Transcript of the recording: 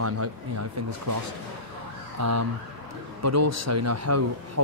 Hope, you know, fingers crossed. But also, you know, how